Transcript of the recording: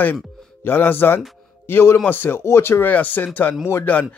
You understand? Hear what I say. Ocho Rios sent on more than